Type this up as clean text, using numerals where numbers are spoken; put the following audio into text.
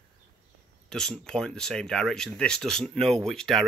Doesn't point the same direction. This doesn't know which direction.